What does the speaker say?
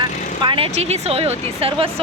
पाण्याचीही सोय होती, सर्व.